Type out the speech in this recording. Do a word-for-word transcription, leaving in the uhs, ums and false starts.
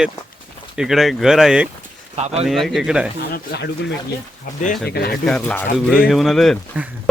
इकडे घर आहे एक आणि एक इकडे आहे. लाडू पण भेटले. अच्छा, बेकार लाडू बिडू घेऊन आलं.